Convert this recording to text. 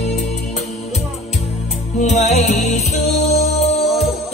Ngày xưa.